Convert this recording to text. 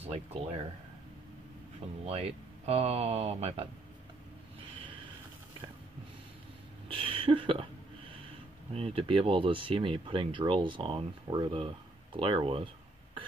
Like glare from the light. Oh, my bad. Okay. I need to be able to see me putting drills on where the glare was.